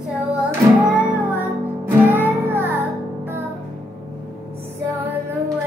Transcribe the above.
So I'll tear up, so.